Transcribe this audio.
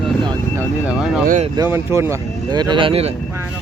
จอดแถวนี้แหละมั้งเนาะ เออเดี๋ยวมันชนว่ะเออแถวๆนี้แหละ มาเนาะ